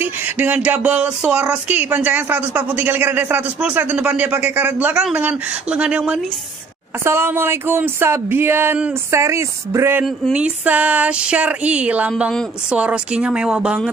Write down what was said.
Dengan double Swarovski, panjangnya 143, lingkaran 110, slide depan dia pakai karet belakang dengan lengan yang manis. Assalamualaikum, Sabian series brand Nisa Syari, lambang Swarovski-nya mewah banget.